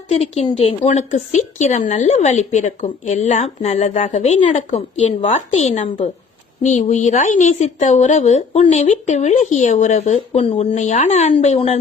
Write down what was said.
காத்திருக்கின்றேன். உனக்கு சீக்கிரம் நல்ல வழி பிறக்கும். எல்லாம் நல்லதாகவே நடக்கும். என் வார்த்தையை நம்பு. நீ உயிராய் நேசித்த உறவு, உன்னை விட்டு விலகிய உறவு, உன் உண்மையான அன்பை உணர்ந்த.